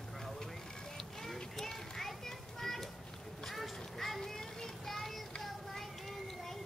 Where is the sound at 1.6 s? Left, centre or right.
Centre.